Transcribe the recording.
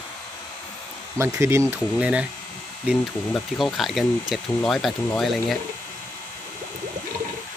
มันคือดินถุงเลยนะ ดินถุงแบบที่เขาขายกัน7ถุงร้อย8ถุงร้อยอะไรเงี้ย